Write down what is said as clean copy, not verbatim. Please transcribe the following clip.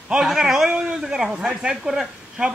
ওই জায়গা রাখো, ওই জায়গা রাখো, সাইড সাইড করে সব।